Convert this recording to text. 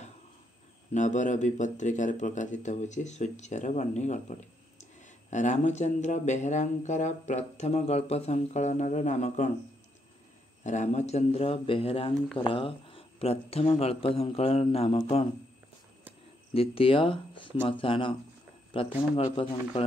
ନବରବି ପତ୍ରିକାରେ ପ୍ରକାଶିତ ହୋଇଛି ସୂର୍ଯ୍ୟର ବହ୍ନି ଗଳ୍ପଟି। ରାମଚନ୍ଦ୍ର ବେହେରାଙ୍କର ପ୍ରଥମ ଗଳ୍ପ ସଂକଳନର ନାମ କ'ଣ? ରାମଚନ୍ଦ୍ର ବେହେରାଙ୍କର ପ୍ରଥମ ଗଳ୍ପ ସଂକଳନର ନାମ କ'ଣ? ଦ୍ୱିତୀୟ ଶ୍ମଶାନ। ପ୍ରଥମ ଗଳ୍ପ ସଂକଳନ।